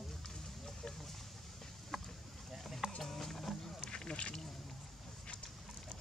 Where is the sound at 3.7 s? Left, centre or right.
Left.